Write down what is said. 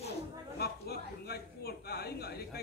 Mapu atu i lena itu o le aiga, e le.